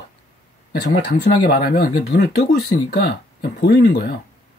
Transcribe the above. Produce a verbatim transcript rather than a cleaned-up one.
정말 단순하게 말하면 그냥 눈을 뜨고 있으니까 그냥 보이는 거예요.